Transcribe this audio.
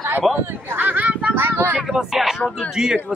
Tá bom? O que que você achou do dia que você